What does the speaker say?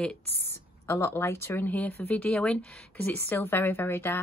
It's a lot lighter in here for videoing because it's still very, very dark.